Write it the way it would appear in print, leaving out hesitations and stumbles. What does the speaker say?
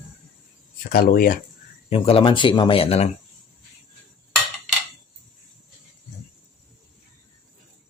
Sa kaluya. Yung kalamansi mamaya na lang.